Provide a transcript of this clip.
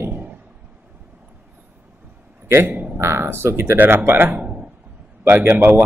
Okey, so kita dah dapat lah bahagian bawah.